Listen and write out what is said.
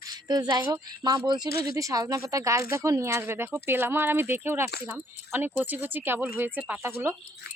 তো যাই হোক, মা বলছিল যদি সাজনা পাতা গাছ দেখো নিয়ে আসবে। দেখো পেলাম, আর আমি দেখেও রাখছিলাম, অনেক কচি কচি কেবল হয়েছে পাতাগুলো।